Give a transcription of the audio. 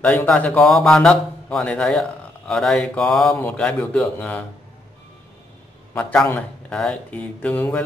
Đây chúng ta sẽ có ba nấc, các bạn thấy ở đây có một cái biểu tượng mặt trăng này. Đấy, thì tương ứng với.